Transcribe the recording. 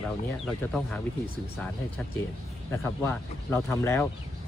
เหล่านี้เราจะต้องหาวิธีสื่อสารให้ชัดเจนนะครับว่าเราทำแล้ว